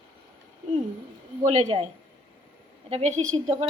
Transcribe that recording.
গলে যায়। এটা বেশি সিদ্ধ করা।